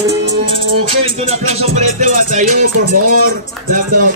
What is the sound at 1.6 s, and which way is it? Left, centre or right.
Music, right.